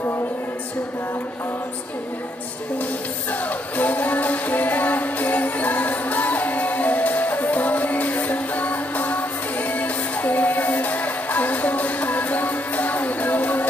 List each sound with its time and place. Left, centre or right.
2.8 s music: left